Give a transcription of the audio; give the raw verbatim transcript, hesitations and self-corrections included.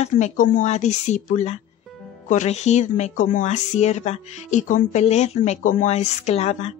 Como a discípula, corregidme como a sierva y compeledme como a esclava.